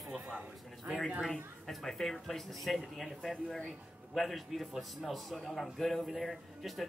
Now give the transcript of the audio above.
Full of flowers, and it's very pretty. That's my favorite place to sit at the end of February. The weather's beautiful. It smells so doggone good over there. Just a